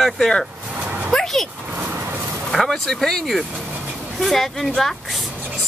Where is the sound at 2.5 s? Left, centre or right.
Centre.